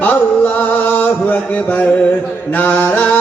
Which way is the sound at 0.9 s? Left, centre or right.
Left.